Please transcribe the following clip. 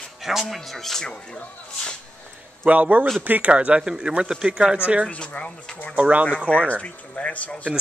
Hellmans are still here. Well, where were the Picards? I think weren't the Picards here? Was around the corner. Around the corner. Street, the last house. In the